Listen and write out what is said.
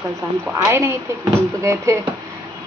कल शाम को आए नहीं थे, घूम गए थे।